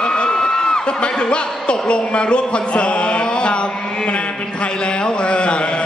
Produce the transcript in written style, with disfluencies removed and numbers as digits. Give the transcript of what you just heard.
หมายถึงว่าตกลงมาร่วมคอนเสิร์ต ครับ แปลเป็นไทยแล้วเออ ครับ